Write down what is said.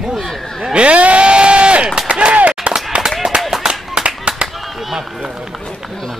¡Bien!